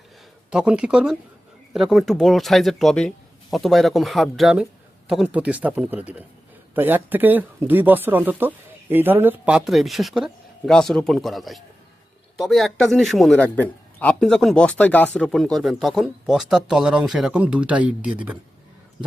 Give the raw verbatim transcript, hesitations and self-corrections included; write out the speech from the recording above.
তখন কি করবেন, এরকম একটু বড় সাইজের টবে অথবা এরকম হাফ ড্রামে তখন প্রতিস্থাপন করে দিবেন। তাই এক থেকে দুই বছর অন্তত এই ধরনের পাত্রে বিশেষ করে গাছ রোপণ করা যায়। তবে একটা জিনিস মনে রাখবেন, আপনি যখন বস্তায় গাছ রোপণ করবেন তখন বস্তার তলার অংশে এরকম দুইটা ইট দিয়ে দিবেন।